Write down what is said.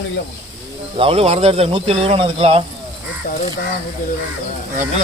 அவ்வளோ வரதா எடுத்தாங்க. 170 ரூபா அதுக்கலாம்.